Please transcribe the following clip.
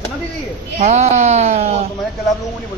सुना भी गई है। हाँ। तो मैंने कल आप लोगों को नहीं।